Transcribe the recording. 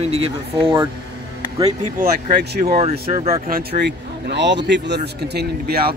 To give it forward. Great people like Craig Schuchart, who served our country, and all the people that are continuing to be out